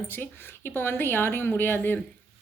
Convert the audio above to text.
இப்போ வந்து யாரையும் முடியாது.